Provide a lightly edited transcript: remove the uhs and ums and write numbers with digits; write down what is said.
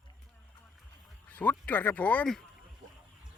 สุดยอดครับผม